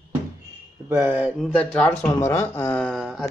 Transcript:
இப்போ இந்த டிரான்ஸ்ஃபார்மரும்.